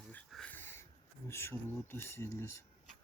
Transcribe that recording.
Ось Шарлотта Сідліс.